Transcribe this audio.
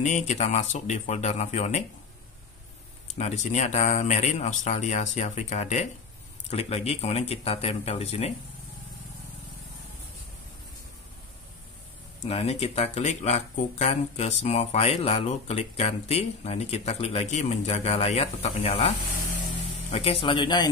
Ini kita masuk di folder Navionics. Nah, di sini ada Marine Australia Asia Afrika D. Klik lagi, kemudian kita tempel di sini. Nah, ini kita klik lakukan ke semua file, lalu klik ganti. Nah, ini kita klik lagi menjaga layar tetap menyala. Oke, selanjutnya.